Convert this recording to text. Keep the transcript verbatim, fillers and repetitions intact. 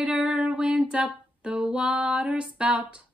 Went up the water spout.